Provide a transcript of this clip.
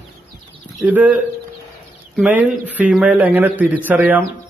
ഇത് male female എങ്ങനെ തിരിച്ചറിയാം?